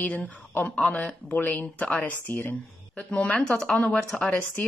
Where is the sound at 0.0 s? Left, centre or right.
Left.